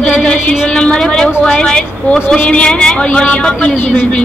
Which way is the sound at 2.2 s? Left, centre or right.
Left.